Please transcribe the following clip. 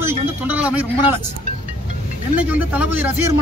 தளபதிக்கு வந்து தொண்டர்கள் அமைய ரொம்ப நாள் ஆச்சு. என்னைக்கு வந்து தளபதி ரசிகர்.